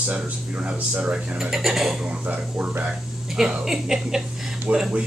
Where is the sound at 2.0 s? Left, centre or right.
Right.